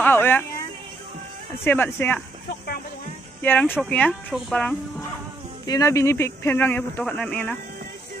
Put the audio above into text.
Oya. An·senga, an·senga. Iarang chrokenga, chrokgiparang. Ina bini big fan-rang ia photo ka·na am·enga.